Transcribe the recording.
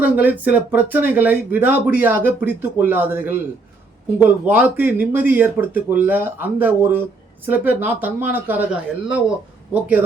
சில பிரச்சனைகளை விடாபிடியாக பிடித்து கொள்ளாதீர்கள். உங்கள் வாழ்க்கை நிம்மதி ஏற்படுத்திக் கொள்ள அந்த ஒரு சில பேர் நான் தன்மானக்காரங்க எல்லாம் ஓகே.